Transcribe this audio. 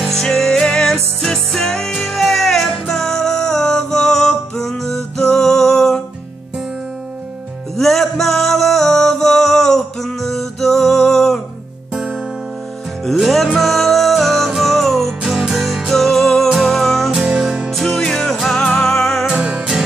Chance to say, let my love open the door. Let my love open the door. Let my love open the door to your heart.